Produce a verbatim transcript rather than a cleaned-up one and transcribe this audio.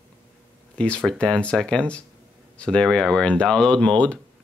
At least for ten seconds. So there we are, we're in download mode.